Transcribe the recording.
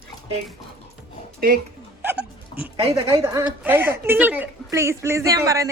Take, take. കൈത, കൈത, ആ, കൈത. നിങ്ങൾ please please, ഞാൻ പറയുന്നത്.